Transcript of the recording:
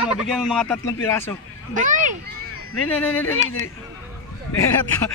Bigyan mo mga tatlong piraso. Hindi. Hindi, hindi, hindi, hindi, hindi.